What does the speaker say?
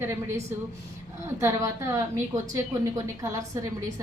Remedies, తర్వాత మీకు వచ్చే కొన్ని కొన్ని కలర్స్ రెమెడీస్.